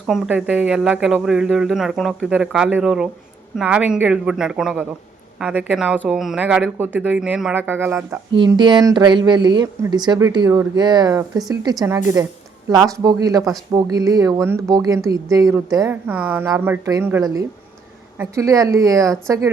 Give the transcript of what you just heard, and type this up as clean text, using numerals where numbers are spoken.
ಕೊಂಬಿಟ್ಟೈತೆ ಎಲ್ಲ. ಕೆಲವೊಬ್ರು ಇಳಿದು ಇಳಿದು ನಡ್ಕೊಂಡು ಹೋಗ್ತಿದ್ದಾರೆ ಕಾಲಿರೋರು. ನಾವು ಹೆಂಗೆ ಇಳಿದ್ಬಿಟ್ಟು ನಡ್ಕೊಂಡು ಹೋಗೋದು? ಅದಕ್ಕೆ ನಾವು ಸುಮ್ಮನೆ ಗಾಡೀಲಿ ಕೂತಿದ್ದು, ಇನ್ನೇನು ಮಾಡೋಕ್ಕಾಗಲ್ಲ ಅಂತ. ಇಂಡಿಯನ್ ರೈಲ್ವೇಲಿ ಡಿಸೆಬಿಲಿಟಿ ಇರೋರಿಗೆ ಫೆಸಿಲಿಟಿ ಚೆನ್ನಾಗಿದೆ. ಲಾಸ್ಟ್ ಬೋಗಿ ಇಲ್ಲ ಫಸ್ಟ್ ಬೋಗಿಲಿ ಒಂದು ಬೋಗಿ ಅಂತೂ ಇದ್ದೇ ಇರುತ್ತೆ ನಾರ್ಮಲ್ ಟ್ರೈನ್ಗಳಲ್ಲಿ. ಆ್ಯಕ್ಚುಲಿ ಅಲ್ಲಿ ಹತ್ಸೋಕ್ಕೆ.